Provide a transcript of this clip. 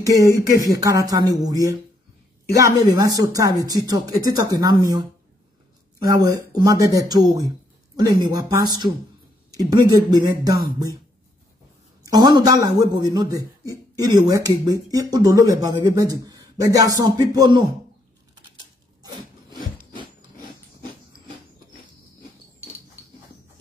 Ike fi character ni worrie. I gha miẹn vbe emwa eso ta vbe TikTok, e TikTok na miẹn. Ọ ya wẹ, u ma dẹdẹ to ghe. Ọnii ne wa pass through. I bring egbe mwẹ down gbe. Ọmwa ne u da la ẹvbo ebo vbe nodẹ, I rhie wẹ ke egbe, u do lovbiẹ ba mwẹ vbe bed. But there are some people no.